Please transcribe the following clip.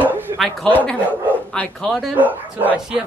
I called him to like see if